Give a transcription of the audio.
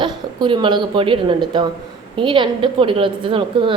കുരുമുളക് പൊടി ഇടുന്നുണ്ട് കേട്ടോ. ഈ രണ്ട് പൊടികളെടുത്തിട്ട് നമുക്ക്.